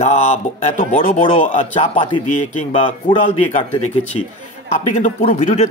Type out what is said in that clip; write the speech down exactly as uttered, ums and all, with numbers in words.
এত বড় বড় চা পাতি দিয়ে কিংবা কুড়াল দিয়ে কাটতে দেখেছি। আপনি কিন্তু পুরো ভিডিওটি।